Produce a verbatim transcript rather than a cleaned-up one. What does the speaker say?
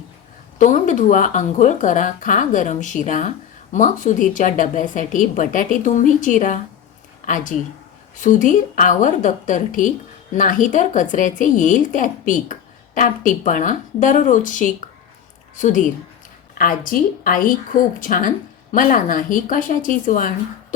तोंड धुवा, अंघोळ करा, खा गरम शिरा, मग सुधीरच्या डब्यासाठी बटाटे तुम्ही चिरा. आजी: सुधीर, आवर दप्तर ठीक, नाहीतर कचऱ्याचे येईल त्यात पीक. टापटीपणा दररोज शिक. सुधीर: आजी, आई खूप छान, मला नाही कशाचीच वाण.